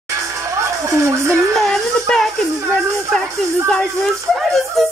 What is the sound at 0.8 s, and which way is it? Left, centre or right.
Speech, right.